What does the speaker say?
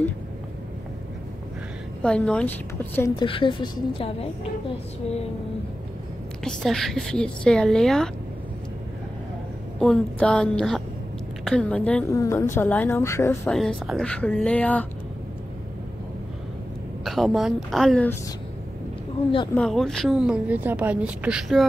Weil 90% des Schiffes sind ja weg, deswegen ist das Schiff hier sehr leer. Und dann könnte man denken, man ist allein am Schiff, weil es alles schön leer. Kann man alles 100 Mal rutschen, man wird dabei nicht gestört.